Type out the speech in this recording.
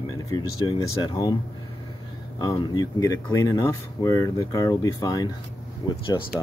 And if you're just doing this at home, you can get it clean enough where the car will be fine with just